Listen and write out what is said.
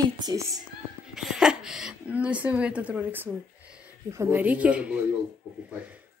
Ну, если вы этот ролик смотрите. И фонарики. Вот, не надо было елку покупать.